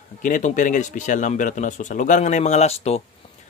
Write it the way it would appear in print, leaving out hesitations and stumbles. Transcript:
Kini itong pairing guys, special number ato na. So sa lugar nga na mga lasto.